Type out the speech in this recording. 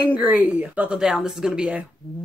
Angry. Buckle down, this is gonna be a